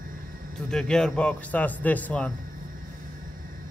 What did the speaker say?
to the gearbox as this one.